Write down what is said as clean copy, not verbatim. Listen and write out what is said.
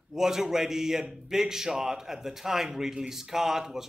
was already a big shot at the time. Ridley Scott was